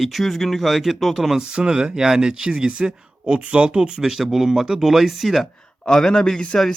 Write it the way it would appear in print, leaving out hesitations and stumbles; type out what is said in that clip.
200 günlük hareketli ortalamanın sınırı yani çizgisi 36-35'te bulunmakta. Dolayısıyla Arena Bilgisayar.